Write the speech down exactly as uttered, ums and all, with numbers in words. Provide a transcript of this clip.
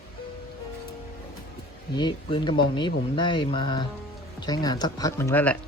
นี้ปืนกระบอกนี้ผมได้มาใช้งานสักพักหนึ่งแล้วแหละ